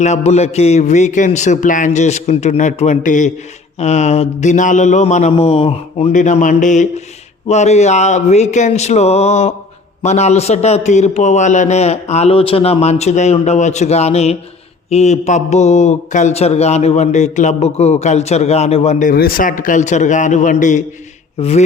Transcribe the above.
క్లబ్బులకి weekends plan చేసుకుంటున్నటువంటి దినాలలో మనము ఉండినామండి. వారి ఆ వీకెండ్స్లో మన అలసట తీరిపోవాలనే ఆలోచన మంచిదై ఉండవచ్చు, కానీ ఈ పబ్బు కల్చర్ కానివ్వండి, క్లబ్బుకు కల్చర్ కానివ్వండి, రిసార్ట్ కల్చర్ కానివ్వండి.